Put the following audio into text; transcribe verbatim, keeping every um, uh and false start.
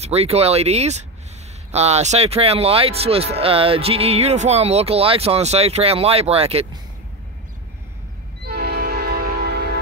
Rico L E Ds. Uh, Safetran lights with uh, G E uniform lookalikes on a Safetran light bracket.